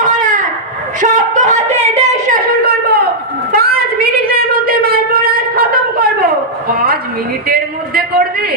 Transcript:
মহারাজ, শক্ত হাতে দেশ শাসন করব। 5 মিনিটের মধ্যে মালপরাজ খতম করব। 5 মিনিটের মধ্যে করবে?